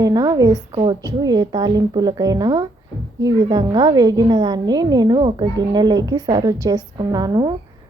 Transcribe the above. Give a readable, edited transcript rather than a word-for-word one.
అయినా వేసుకోవచ్చు, ఏ తాలింపులకైనా. ఈ విధంగా వేగిన దాన్ని నేను ఒక గిన్నెలోకి సర్వ్ చేసుకున్నాను.